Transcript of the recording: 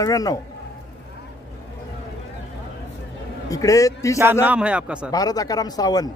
99 इकडे 30 क्या नाम है आपका सर? भारत आकाराम सावंत.